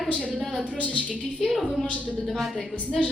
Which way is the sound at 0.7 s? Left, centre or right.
Left.